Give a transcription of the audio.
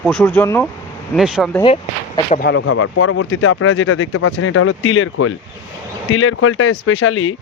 পশুর জন্য নিঃসন্দেহে একটা ভালো খাবার। পরবর্তীতে আপনারা যেটা দেখতে পাচ্ছেন এটা হলো তিলের খোল। তিলের খোলটা স্পেশালি।